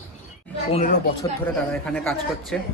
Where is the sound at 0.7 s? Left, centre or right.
Left.